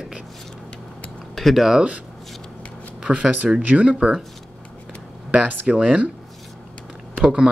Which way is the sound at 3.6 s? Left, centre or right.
Right.